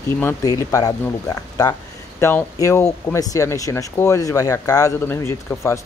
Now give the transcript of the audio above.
E manter ele parado no lugar, tá? Então, eu comecei a mexer nas coisas, varrer a casa, do mesmo jeito que eu faço.